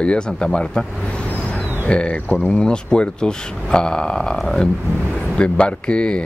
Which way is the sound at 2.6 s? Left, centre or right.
Centre.